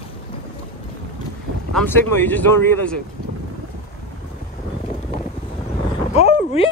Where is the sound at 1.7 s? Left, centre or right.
Centre.